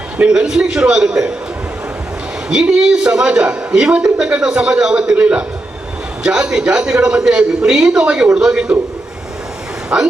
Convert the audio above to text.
ನಿಮ್ಗೆ ಅನ್ಸ್ಲಿಕ್ಕೆ ಶುರುವಾಗುತ್ತೆ. ಇಡೀ ಸಮಾಜ, ಇವತ್ತಿರ್ತಕ್ಕಂಥ ಸಮಾಜ ಅವತ್ತಿರ್ಲಿಲ್ಲ. ಜಾತಿ ಜಾತಿಗಳ ಮಧ್ಯೆ ವಿಪರೀತವಾಗಿ ಒಡೆದೋಗಿತ್ತು.